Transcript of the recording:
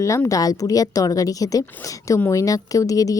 বললাম ডালপুরি আর তরকারি খেতে, তো মৈনাককেও দিয়ে।